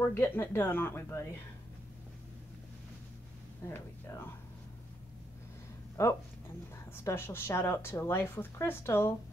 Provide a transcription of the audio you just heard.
We're getting it done, aren't we, buddy? There we go. Oh, and a special shout out to Life with Chrystle.